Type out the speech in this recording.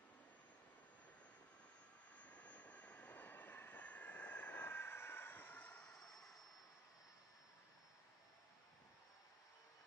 (no speech)